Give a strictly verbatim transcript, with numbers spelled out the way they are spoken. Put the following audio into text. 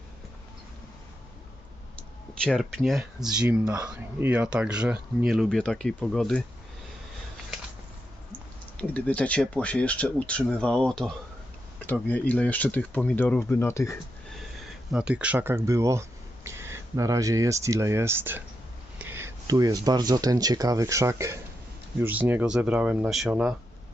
Cierpnie z zimna i ja także nie lubię takiej pogody. Gdyby te ciepło się jeszcze utrzymywało, to kto wie, ile jeszcze tych pomidorów by na tych, na tych krzakach było. Na razie jest ile jest. Tu jest bardzo ten ciekawy krzak. Już z niego zebrałem nasiona.